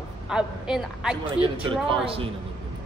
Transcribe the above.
I keep You want to get into the car drawing. scene a little bit.